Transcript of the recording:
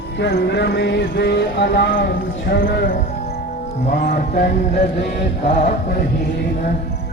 चंद्रमे जे अलांछन, मार्तंड जे तापहीन.